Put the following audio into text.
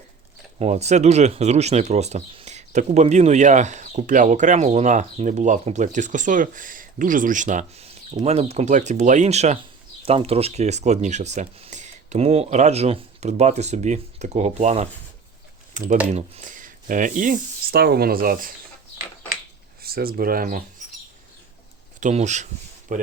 От, це дуже зручно і просто. Таку бобіну я купляв окремо, вона не була в комплекті з косою. Дуже зручна. У мене в комплекті була інша, там трошки складніше все. Тому раджу придбати собі такого плана бобіну. І ставимо назад. Все збираємо в тому ж.